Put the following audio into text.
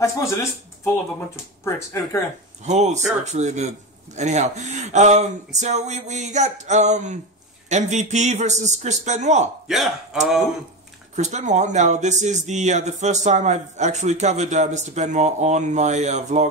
I suppose it is full of a bunch of pricks. Anyway, carry on. Holes, actually. Anyhow, so we got MVP versus Chris Benoit. Yeah. Chris Benoit. Now, this is the first time I've actually covered Mr. Benoit on my vlog.